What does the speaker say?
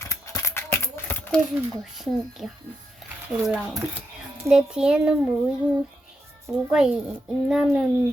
떼준 거 신기함. 놀라워. 근데 뒤에는 뭐가 있나면.